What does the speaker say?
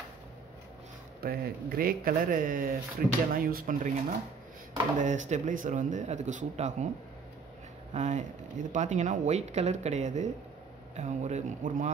இப்போ grey colour ஃப்ரிட்ஜெல்லாம் use பண்ணுறீங்கன்னா இந்த ஸ்டெபிளைசர் வந்து அதுக்கு சூட் ஆகும். இது பார்த்திங்கன்னா ஒயிட் கலர் கிடையாது, ஒரு.